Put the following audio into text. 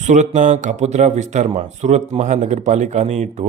સુરતના કાપોદ્રા વિસ્તારમાં સુરત મહાનગરપાલિકાની ઢોર